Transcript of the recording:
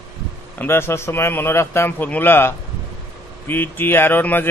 আমরা সবসময় মনে রাখতাম ফর্মুলা, PTR-র মাঝে।